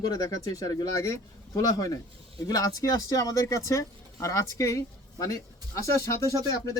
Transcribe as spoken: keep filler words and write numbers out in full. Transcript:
করে দেখাচ্ছি এই শাড়িগুলো আগে খোলা হয় নাই, এগুলো আজকে আসছে আমাদের কাছে। আর আজকেই মানে আসার সাথে সাথে আপনাদের।